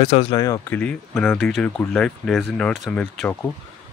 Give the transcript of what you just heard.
आज लाए आपके लिए banana good life raisin nuts milk choco.